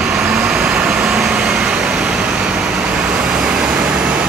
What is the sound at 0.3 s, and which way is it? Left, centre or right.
Vehicle, right.